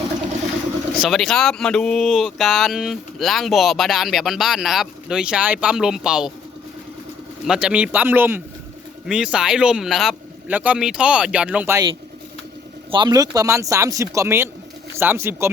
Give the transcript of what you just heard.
สวัสดีครับ มาดูการล้างบ่อบาดาลแบบบ้านๆนะครับ โดยใช้ปั๊มลมเป่า มันจะมีปั๊มลม มีสายลมนะครับ แล้วก็มีท่อหย่อนลงไป ความลึกประมาณ 30 กว่าเมตร 30 กว่า